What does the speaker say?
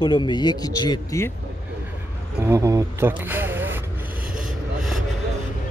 Көлөмү 2,7. Так.